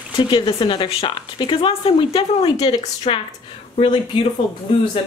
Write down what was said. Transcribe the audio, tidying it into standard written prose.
to give this another shot, because last time we definitely did extract really beautiful blues and